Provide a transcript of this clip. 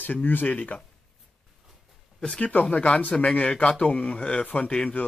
Mühseliger. Es gibt auch eine ganze Menge Gattungen, von denen wir